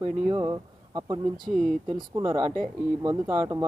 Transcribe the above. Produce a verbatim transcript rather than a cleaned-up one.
పోయినాయో అప్పటి నుంచి తెలుసుకున్నారు. అంటే ఈ మందు తాగటం.